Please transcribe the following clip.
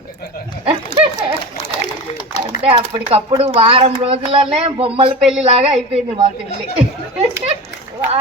అంటే అప్పటికప్పుడు వారం రోజుల్లోనే బొమ్మల పెళ్లి లాగా అయిపోయింది మా పెళ్ళి.